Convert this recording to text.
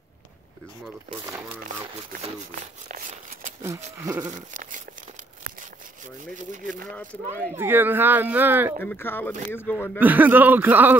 These motherfuckers running off with the doobie. Like, nigga, we getting high tonight. We getting high tonight. And the colony is going down. The whole colony.